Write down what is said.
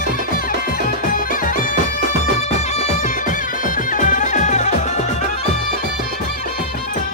(no speech)